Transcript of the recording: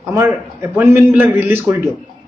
আমাৰ এপইণ্টমেণ্টবিলাক ৰিলিজ কৰি দিয়ক।